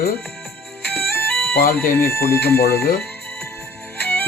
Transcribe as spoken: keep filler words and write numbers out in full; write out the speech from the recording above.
பால் தேநீர் குடிக்கும் பொழுது.